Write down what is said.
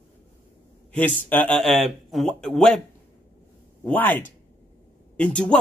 His web wide. Nti wo.